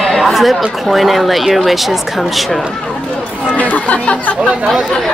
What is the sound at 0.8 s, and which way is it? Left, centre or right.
Speech, centre.